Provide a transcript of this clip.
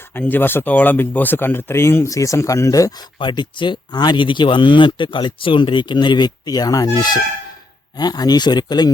5 വർഷത്തോളം big boss കണ്ട് ഇത്രയും സീസൺ കണ്ട് പഠിച്ച് ആ രീതിക്ക് വന്നിട്ട് കളിച്ചുകൊണ്ടിരിക്കുന്ന ഒരു വ്യക്തിയാണ് അനീഷ്. അനീഷ് ഒരിക്കലും.